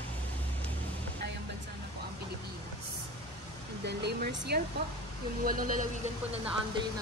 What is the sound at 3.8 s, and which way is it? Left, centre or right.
Speech, right.